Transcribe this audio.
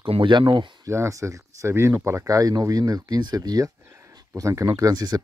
Como ya no, ya se vino para acá y no vine 15 días, pues aunque no crean, sí se